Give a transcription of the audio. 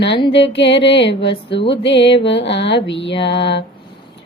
નંદ ઘેરે વસુદેવ આવ્યા.